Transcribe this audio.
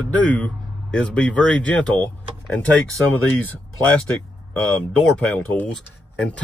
Do is be very gentle and take some of these plastic door panel tools and